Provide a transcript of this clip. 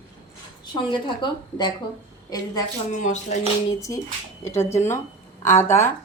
সঙ্গে থাকো, দেখো। এই যে দেখো আমি মশলা নিয়ে নিয়েছি। এটার জন্য আদা।